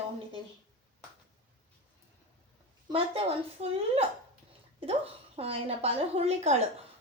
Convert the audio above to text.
ತೊಗೊಂಡಿದ್ದೀನಿ. ಮತ್ತು ಒಂದು ಫುಲ್ಲು ಇದು ಏನಪ್ಪ ಅಂದರೆ ಹುರುಳಿಕಾಳು.